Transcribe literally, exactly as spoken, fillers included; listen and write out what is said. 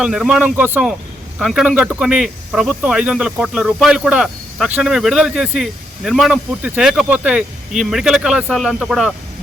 నిర్మాణం కోసం కంకణం కట్టుకొని ప్రభుత్వం ఐదు వందల కోట్ల రూపాయలు కూడా తక్షణమే విడుదల చేసి నిర్మాణం పూర్తి చేయకపోతే ఈ మెడికల్ కళాశాల అంతా కూడా.